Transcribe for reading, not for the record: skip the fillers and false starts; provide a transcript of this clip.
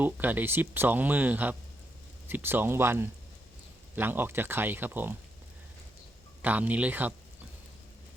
ก็ได้12 มือครับ 12 วัน หลังออกจากไข่ครับผม ตามนี้เลยครับ